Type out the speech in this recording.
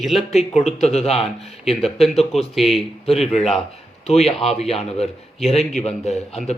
இலக்கை கொடுத்ததுதான் இந்த பெந்தகோஸ்தே பெருவிழா, தூய ஆவியானவர் இறங்கி வந்த அந்த